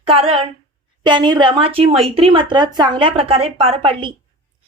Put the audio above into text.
कारण त्यांनी रमाची मैत्री मात्र चांगल्या प्रकारे पार पाडली.